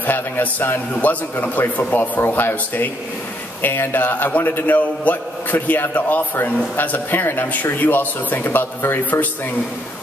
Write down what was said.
Having a son who wasn't going to play football for Ohio State, and I wanted to know what could he have to offer. And as a parent, I'm sure you also think about the very first thing.